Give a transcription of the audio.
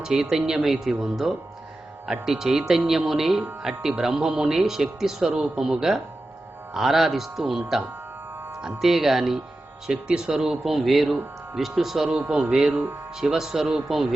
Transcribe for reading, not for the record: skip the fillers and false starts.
చైతన్యమైతే ఉందో అట్టి చైతన్యమునే, అట్టి బ్రహ్మమునే శక్తి స్వరూపముగా ఆరాధిస్తూ ఉంటాం. అంతేగాని శక్తి స్వరూపం వేరు, విష్ణు స్వరూపం వేరు, శివస్వరూపం.